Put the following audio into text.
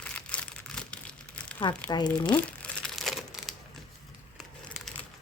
ಹಾಕ್ತಾಯಿದ್ದೀನಿ.